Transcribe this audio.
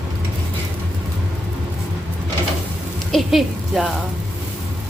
এই যা।